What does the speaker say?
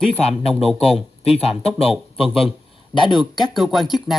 Vi phạm nồng độ cồn, vi phạm tốc độ, vân vân đã được các cơ quan chức năng.